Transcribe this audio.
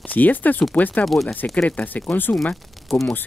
Si esta supuesta boda secreta se consuma, como se